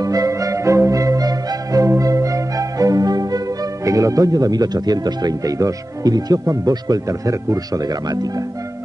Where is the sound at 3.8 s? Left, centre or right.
Right.